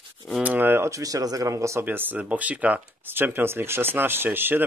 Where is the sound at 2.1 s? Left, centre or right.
Right.